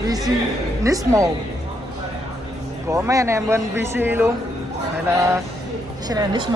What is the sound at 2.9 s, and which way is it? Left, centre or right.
Speech, centre.